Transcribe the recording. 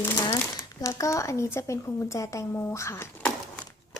นะ แล้วก็อันนี้จะเป็นพวงกุญแจแตงโมค่ะ